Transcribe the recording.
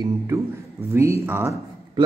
Into VR.